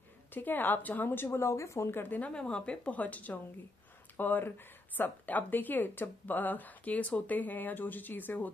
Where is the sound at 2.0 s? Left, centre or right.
Centre.